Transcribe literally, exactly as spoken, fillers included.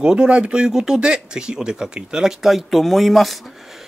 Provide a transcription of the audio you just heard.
合同ライブということで、ぜひお出かけいただきたいと思います。